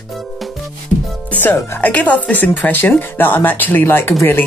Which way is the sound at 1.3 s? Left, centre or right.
Left.